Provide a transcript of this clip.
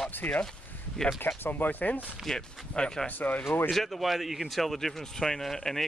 Pipes here have caps on both ends. Yep. Okay. So always. Is that the way that you can tell the difference between an air